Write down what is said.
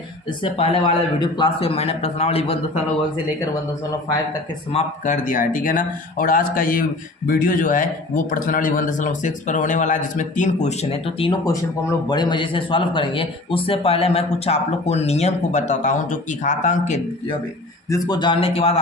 इससे पहले वाले वीडियो क्लास में मैंने प्रश्नावली 1.1 से लेकर 1.5 तक के समाप्त कर दिया है, ठीक है ना। और आज का ये वीडियो जो है वो प्रश्नावली 1.6 पर होने वाला है, जिसमें 3 क्वेश्चन है। तो तीनों क्वेश्चन को हम लोग बड़े मजे से सॉल्व करेंगे। उससे पहले मैं कुछ आप लोग को नियम को बताता हूँ जो कि घातांक के नियम है, जिसको जानने के बाद।